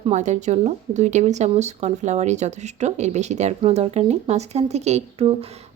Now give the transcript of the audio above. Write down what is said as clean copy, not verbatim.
ময়দার জন্য 2 টেবিল চামচ কর্নফ্লাওয়ারই যথেষ্ট, এর বেশি দেওয়ার কোনো দরকার নেই। মাঝখান থেকে একটু